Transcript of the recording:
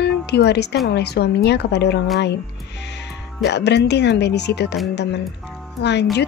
diwariskan oleh suaminya kepada orang lain. Gak berhenti sampai di situ teman-teman. Lanjut.